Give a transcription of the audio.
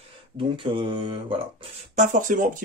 Donc voilà, pas forcément.